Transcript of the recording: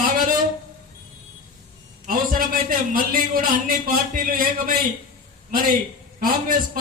ఆగదు. అవసరమైతే మళ్ళీ కూడా అన్ని పార్టీలు ఏకమై మరి కాంగ్రెస్.